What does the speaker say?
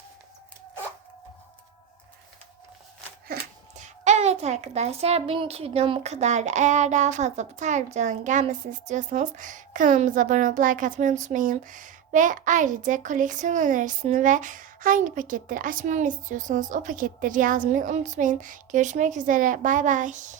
Evet arkadaşlar, bugünkü videom bu kadardı. Eğer daha fazla bu tarz videoların gelmesini istiyorsanız kanalımıza abone olup like atmayı unutmayın. Ve ayrıca koleksiyon önerisini ve hangi paketleri açmamı istiyorsanız o paketleri yazmayı unutmayın. Görüşmek üzere. Bay bay.